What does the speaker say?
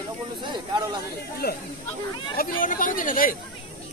नबोल्नुहोस् है, टाढो लाग्छ। ल, अपिल गर्न पाउँदैन दाइ।